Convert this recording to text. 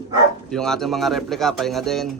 Yung ating mga replika, pahinga din.